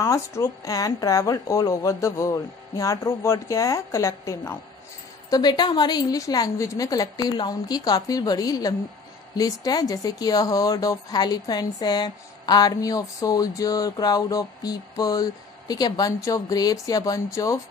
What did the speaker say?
Dance troupe and travelled all over the world. यहाँ troupe word क्या है? Collective noun. तो बेटा हमारे इंग्लिश लैंग्वेज में कलेक्टिव नाउन की काफ़ी बड़ी लिस्ट है, जैसे कि a herd of elephants है, army of soldier, crowd of people, ठीक है, bunch of grapes या बंच ऑफ।